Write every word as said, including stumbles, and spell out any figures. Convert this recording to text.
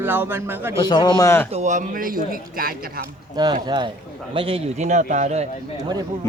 เรามันมันก็ดี พอสองลงมา ตัวมันไม่ได้อยู่ที่การกระทำ อ่าใช่ ไม่ใช่อยู่ที่หน้าตาด้วยผมไม่ได้พูด